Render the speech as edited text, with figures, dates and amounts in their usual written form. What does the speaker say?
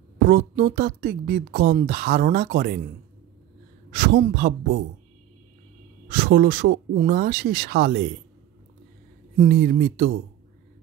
প্রত্নতাত্ত্বিকবিদগণ ধারণা করেন সম্ভাব্য 1679 সালে নির্মিত।